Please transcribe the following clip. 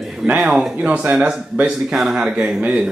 Now, you know what I'm saying? That's basically kind of how the game is.